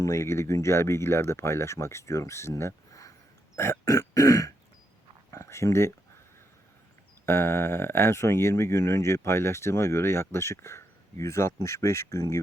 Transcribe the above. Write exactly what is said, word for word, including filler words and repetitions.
İlgili güncel bilgiler de paylaşmak istiyorum sizinle. Şimdi en son yirmi gün önce paylaştığıma göre yaklaşık yüz altmış beş gün gibi.